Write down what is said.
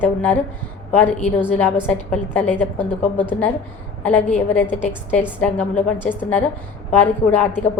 ఉన్నారో వారు ఈరోజు లాభసాటి ఫలితాలు అయితే పొందుకోబోతున్నారు. అలాగే ఎవరైతే టెక్స్టైల్స్ రంగంలో పనిచేస్తున్నారో వారికి కూడా ఆర్థిక.